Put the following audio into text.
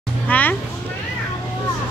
Ha?